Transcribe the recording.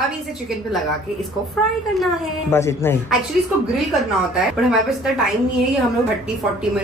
अभी इसे चिकन पे लगा के इसको फ्राई करना है। बस इतना ही। एक्चुअली इसको ग्रिल करना होता है, पर हमारे पास इतना टाइम नहीं है कि हम लोग 30-40 मिनट।